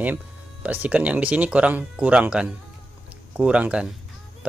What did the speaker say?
Pastikan yang di sini kurangkan.